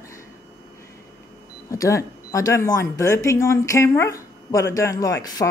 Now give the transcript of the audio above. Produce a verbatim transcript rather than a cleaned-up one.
I don't, I don't mind burping on camera, but I don't like